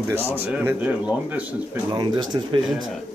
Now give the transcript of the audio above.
Distance. No, they're long distance pigeons. Long distance pigeons? Yeah.